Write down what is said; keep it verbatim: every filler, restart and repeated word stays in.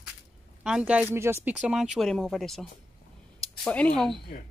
And guys, me just pick some and throw them over there. So, but anyhow.